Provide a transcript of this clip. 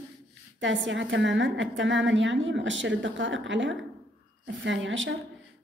9 تماما، التماما يعني مؤشر الدقائق على 12.